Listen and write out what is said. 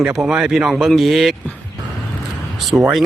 เดี๋ยวผมมาให้พี่น้องเบิ่งอีก สวย